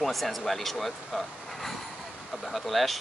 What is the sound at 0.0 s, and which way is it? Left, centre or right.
Speech, centre.